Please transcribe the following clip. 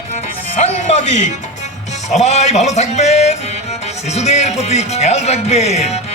সাংবাদিক। সবাই ভালো থাকবেন, শিশুদের প্রতি খেয়াল রাখবেন।